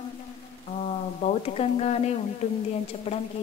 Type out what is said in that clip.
భౌతికంగానే ఉంటుంది అని చెప్పడానికి.